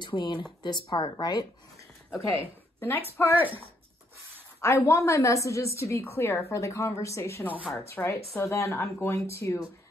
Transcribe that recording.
Between this part, right? Okay, the next part, I want my messages to be clear for the conversational hearts, right? So then I'm going to